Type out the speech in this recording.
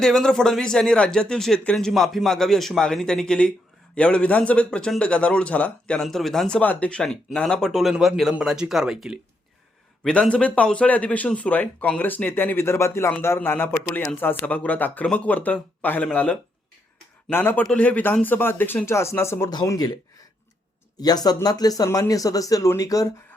देवेंद्र फडणवीस यांनी राज्यातील शेतकऱ्यांची माफी मागावी अशी मागणी त्यांनी केली. यावेळी विधानसभेत प्रचंड गदारोळ झाला. त्यानंतर विधानसभा अध्यक्षांनी नाना पटोलेंवर निलंबनाची कारवाई केली. विधानसभेत पावसाळी अधिवेशन सुरू आहे. काँग्रेस नेते आणि विदर्भातील आमदार नाना पटोले यांचा आज सभागृहात आक्रमक वर्तन पाहायला मिळालं. नाना पटोले हे विधानसभा अध्यक्षांच्या आसनासमोर धावून गेले. या सदनातले सन्मान्य सदस्य लोणीकर.